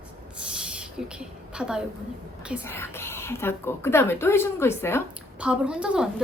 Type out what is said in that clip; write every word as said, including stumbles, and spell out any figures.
치 이렇게 닫아요, 문을. 계속. 이렇게 닫고 그 다음에 또 해주는 거 있어요? 밥을 혼자서 만들.